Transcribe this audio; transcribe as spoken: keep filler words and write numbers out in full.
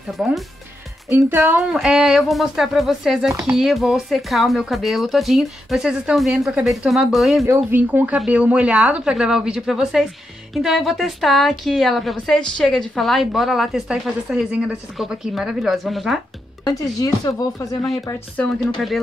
Tá bom? Então, é, eu vou mostrar pra vocês aqui, eu vou secar o meu cabelo todinho. Vocês estão vendo que eu acabei de tomar banho, eu vim com o cabelo molhado pra gravar o vídeo pra vocês. Então eu vou testar aqui ela pra vocês, chega de falar e bora lá testar e fazer essa resenha dessa escova aqui maravilhosa. Vamos lá? Antes disso, eu vou fazer uma repartição aqui no cabelo.